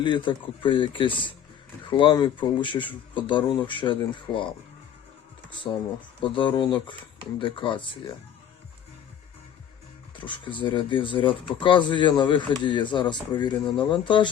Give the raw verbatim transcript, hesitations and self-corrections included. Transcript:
Літа купи якийсь хлам і получиш в подарунок ще один хлам. Так само в подарунок індикація. Трошки зарядив, заряд показує, на виході є. Зараз провірене навантаження.